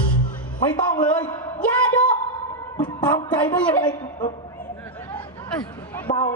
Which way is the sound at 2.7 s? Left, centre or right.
Centre.